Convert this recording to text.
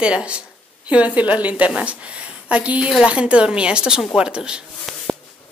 Iba a decir las linternas. Aquí la gente dormía, estos son cuartos.